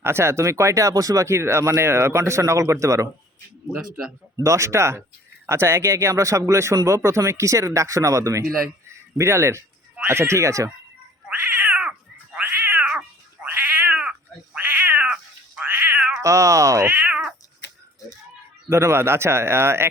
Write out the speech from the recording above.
আচ্ছা, তুমি কয়টা পশু পাখির মানে কণ্ঠস্বর নকল করতে পারো? 10টা। 10টা? আচ্ছা, একে একে আমরা সবগুলো শুনবো। প্রথমে কিসের ডাক শোনাবা তুমি? বিলাই। বিড়ালের। আচ্ছা, ঠিক আছে। ও, ধন্যবাদ। আচ্ছা।